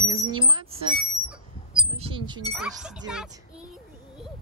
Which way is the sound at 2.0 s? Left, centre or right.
Centre.